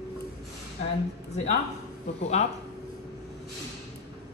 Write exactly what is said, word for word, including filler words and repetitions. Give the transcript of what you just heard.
And the up will go up.